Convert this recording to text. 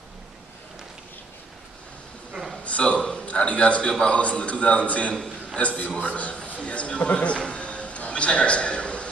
So, how do you guys feel about hosting the 2010 ESPY Awards? The ESPY Awards? Let me check our schedule.